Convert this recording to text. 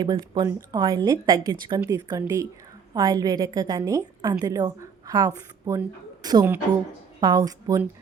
Table spoon ఆయిల్ని తగ్గించుకొని తీసుకోండి. ఆయిల్ వేడెక్కగానే అందులో హాఫ్ స్పూన్ సోంపు, పావు స్పూన్.